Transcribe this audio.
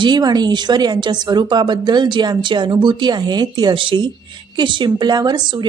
जीव आणि ईश्वर यांच्या स्वरूपाबद्दल जी आमची अनुभूती आहे ती अशी की शिंपल्यावर सूर्य.